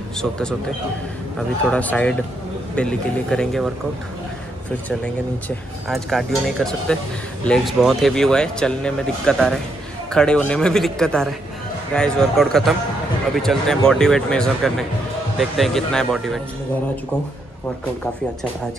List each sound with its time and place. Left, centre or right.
0.2 s speech: centre
1.6 s speech: centre
5.9 s speech: centre